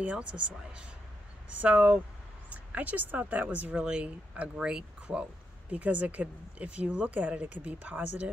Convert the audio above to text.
Else's life. So I just thought that was really a great quote, because it could, if you look at it, it could be positive.